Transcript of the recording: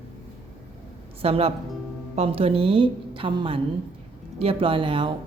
สำหรับปอมตัวนี้ทำหมัน เรียบร้อยแล้ว